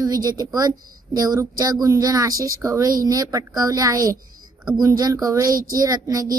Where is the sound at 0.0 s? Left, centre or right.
Right.